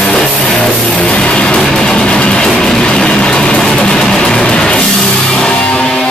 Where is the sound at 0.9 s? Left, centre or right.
Left.